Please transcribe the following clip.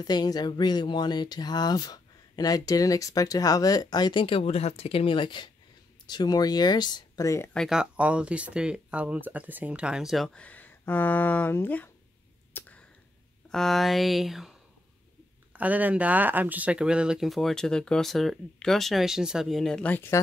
Things I really wanted to have, and I didn't expect to have it. I think it would have taken me like 2 more years, but I got all of these 3 albums at the same time. So yeah, other than that, I'm just like really looking forward to the Girls' Generation subunit. Like,